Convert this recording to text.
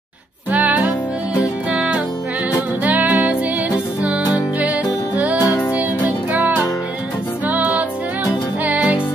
5'9", brown eyes in a sundress, loves in McGraw and small town accent.